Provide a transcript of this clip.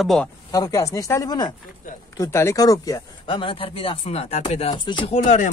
Bor. Korobkasi nechtalik buni? To'rttalik korobka. Va mana torpeda qismlari, torpeda ustida chexollari ham.